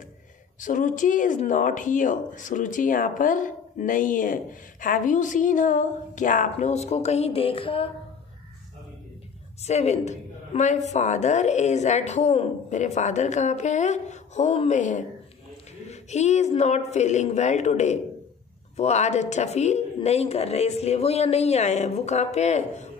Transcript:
Suruchi is not here. Suruchi यहाँ पर नहीं है। Have you seen her? क्या आपने उसको कहीं देखा? Seventh, my father is at home. मेरे फादर कहाँ पे हैं? होम में है। He is not feeling well today. वो आज अच्छा फील नहीं कर रहे, इसलिए वो यहाँ नहीं आए हैं। वो कहाँ पे हैं?